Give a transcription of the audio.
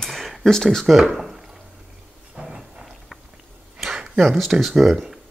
This tastes good. Yeah, this tastes good.